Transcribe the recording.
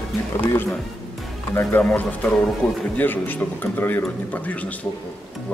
Неподвижно. Иногда можно второй рукой придерживать, чтобы контролировать неподвижность.